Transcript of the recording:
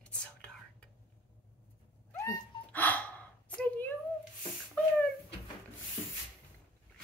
It's so dark. Is that you? Come on.